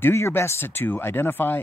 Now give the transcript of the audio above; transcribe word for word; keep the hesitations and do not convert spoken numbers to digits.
Do your best to identify.